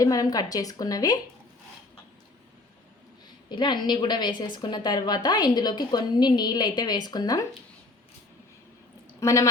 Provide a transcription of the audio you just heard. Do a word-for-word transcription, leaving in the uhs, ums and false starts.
మనం కట్ చేసుకున్నవి. ఇలా అన్నీ కూడా వేసేసుకున్న తర్వాత ఇందులోకి కొన్ని నీళ్ళు అయితే వేసుకుందాం. మనం.